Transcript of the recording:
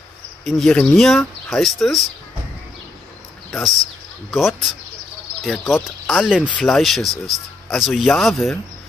In Jeremia heißt es, dass Gott der Gott allen Fleisches ist. Also Jahwe.